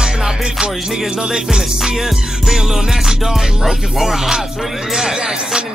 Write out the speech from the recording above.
Out big for these niggas know they finna see us. Being a little nasty dog looking for a ops. Ready to sending.